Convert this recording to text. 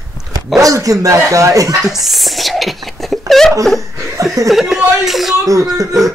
Welcome back, guys. Why are you welcoming?